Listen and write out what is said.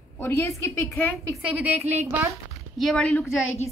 और ये इसकी पिक है, पिक से भी देख लें एक बार, ये वाली लुक जाएगी।